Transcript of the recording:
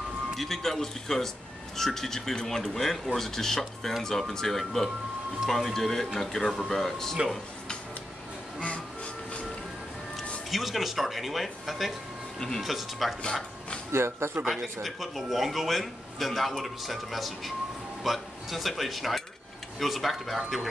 Do you think that was because strategically they wanted to win, or is it to shut the fans up and say, like, look, we finally did it, now get off our backs? No. He was going to start anyway, I think, because it's a back-to-back. Yeah, that's what I think if they put Luongo in, then that would have sent a message. But since they played Schneider, it was a back-to-back. They were